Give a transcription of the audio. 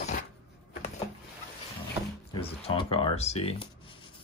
Here's the Tonka RC.